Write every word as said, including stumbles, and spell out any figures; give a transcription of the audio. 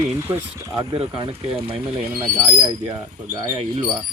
Inquest ಆಗದಿರೋ ಕಾರಣಕ್ಕೆ ಮೈ ಮೇಲೆ ಏನನ್ನ ಗಾಯ ಇದೆಯಾ ಅಥವಾ ಗಾಯ ಇಲ್ವಾ?